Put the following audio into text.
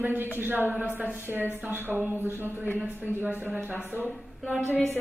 Będzie Ci żal rozstać się z tą szkołą muzyczną, w której jednak spędziłaś trochę czasu? No oczywiście.